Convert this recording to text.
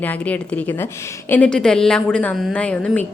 വിനാഗിരി എടുത്തിരിക്കുന്നത്. എന്നിട്ട് ഇതെല്ലാം കൂടി നന്നായി ഒന്ന് മിക്സ്.